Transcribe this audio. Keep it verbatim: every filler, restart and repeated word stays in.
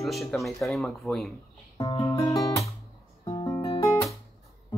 שלושת המיתרים הגבוהים.